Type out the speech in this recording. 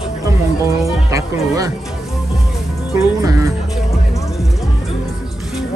Tuaj mus nqus tav klus, klub na.